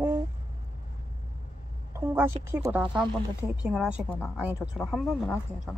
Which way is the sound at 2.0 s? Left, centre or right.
Centre.